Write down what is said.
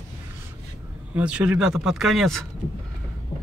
Вот что, ребята, под конец.